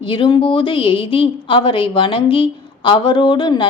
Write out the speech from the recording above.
இரும்பூது எய்தி அவரை வணங்கி அவரோடு.